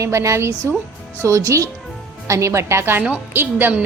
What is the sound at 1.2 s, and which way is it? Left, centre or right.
A woman's voice, right.